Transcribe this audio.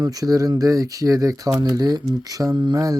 Ölçülerinde iki yedek taneli mükemmel.